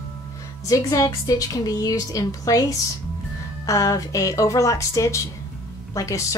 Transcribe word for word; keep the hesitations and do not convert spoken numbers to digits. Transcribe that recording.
Zigzag stitch can be used in place of a overlock stitch, like a